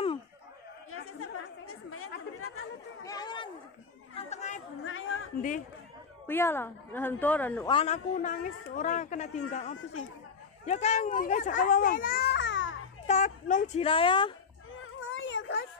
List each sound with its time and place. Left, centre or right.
0.9 s chatter: left
3.1 s a sound: centre
4.1 s chatter: left
4.8 s chatter: left
6.2 s a woman's voice: centre
7.6 s a man's voice: left
13.0 s a child's voice: left
14.8 s a sound: left